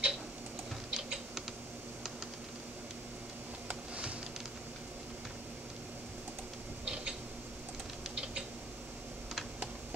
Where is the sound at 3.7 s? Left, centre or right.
Right.